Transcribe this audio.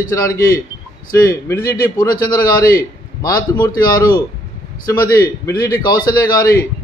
అందించడానికి శ్రీ మిడిదిడ్డి పూర్ణచంద్ర గారి మాతృమూర్తి గారు శ్రీమతి మిడిదిడ్డి కౌసల్య గారి.